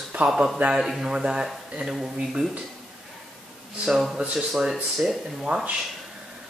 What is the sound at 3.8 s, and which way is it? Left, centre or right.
Speech, centre.